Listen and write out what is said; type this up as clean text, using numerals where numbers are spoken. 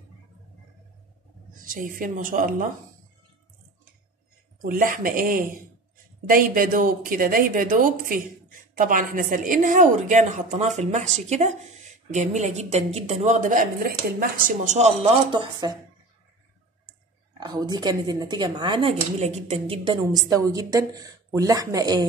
شايفين ما شاء الله، واللحمة إيه دايبه دوب كده، دايبه دوب فيها. طبعا إحنا سلقينها ورجعنا حطيناها في المحشي كده، جميلة جدا جدا، واخده بقى من ريحه المحشي ما شاء الله تحفة. اهو دي كانت النتيجة معانا، جميلة جدا جدا ومستوي جدا، واللحمة إيه.